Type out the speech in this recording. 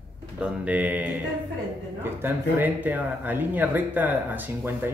Donde está enfrente, ¿no? Que está enfrente a línea recta a 51.